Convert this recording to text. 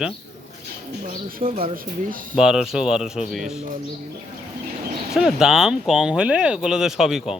1200, 1220। 1200, 1220। আসলে দাম কম হলে ওগুলো তো সবই কম।